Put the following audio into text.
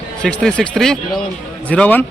636301.